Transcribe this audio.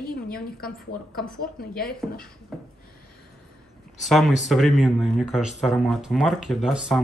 Мне у них комфортно, я их ношу. Самый современный, мне кажется, аромат в марке, да, сам.